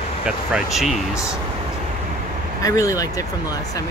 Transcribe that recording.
Got the fried cheese. I really liked it from the last time.